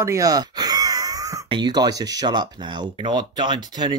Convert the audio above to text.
Funnier. And you guys just shut up now. You know what? Time to turn